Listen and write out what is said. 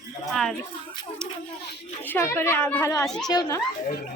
আর সরকারে আর ভালো আসছেও না।